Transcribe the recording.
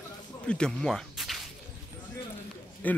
Plus d'un mois. Et